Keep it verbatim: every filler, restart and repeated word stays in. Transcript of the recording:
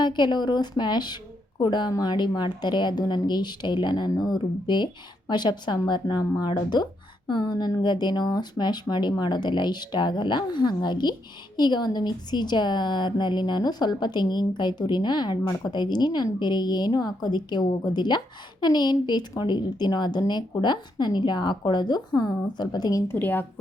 ಕೆಲವರು ಸ್ಮ್ಯಾಶ್ ಕೂಡ ಮಾಡಿ ಮಾಡ್ತಾರೆ, ಅದು ನನಗೆ ಇಷ್ಟ ಇಲ್ಲ. ನಾನು ರುಬ್ಬೆ ಮಸಪ್ಪು ಸಾಂಬಾರನ್ನ ಮಾಡೋದು. ನನಗದೇನೋ ಸ್ಮ್ಯಾಶ್ ಮಾಡಿ ಮಾಡೋದೆಲ್ಲ ಇಷ್ಟ ಆಗಲ್ಲ. ಹಾಗಾಗಿ ಈಗ ಒಂದು ಮಿಕ್ಸಿ ಜಾರ್ನಲ್ಲಿ ನಾನು ಸ್ವಲ್ಪ ತೆಂಗಿನಕಾಯಿ ತುರಿನ ಆ್ಯಡ್ ಮಾಡ್ಕೊತಾ ಇದ್ದೀನಿ. ನಾನು ಬೇರೆ ಏನೂ ಹಾಕೋದಕ್ಕೆ ಹೋಗೋದಿಲ್ಲ. ನಾನು ಏನು ಬೇಯಿಸ್ಕೊಂಡಿರ್ತೀನೋ ಅದನ್ನೇ ಕೂಡ ನಾನಿಲ್ಲಿ ಹಾಕ್ಕೊಳ್ಳೋದು. ಸ್ವಲ್ಪ ತೆಂಗಿನ ತುರಿ ಹಾಕ್ಬಿಟ್ಟು.